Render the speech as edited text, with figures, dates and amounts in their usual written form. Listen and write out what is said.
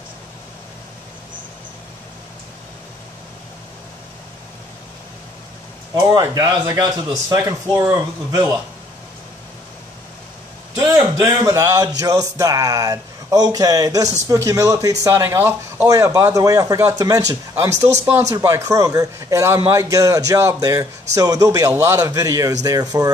Alright guys, I got to the second floor of the villa. Damn, and I just died. Okay, this is Spooky Milipede signing off. Oh yeah, by the way, I forgot to mention, I'm still sponsored by Kroger, and I might get a job there, so there'll be a lot of videos there for